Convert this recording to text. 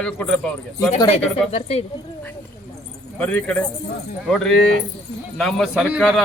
ಕೊಡ್ರಪ್ಪ ಅವ್ರಿಗೆ. ಬರ್ರಿ ಈ ಕಡೆ. ನೋಡ್ರಿ, ನಮ್ಮ ಸರ್ಕಾರ.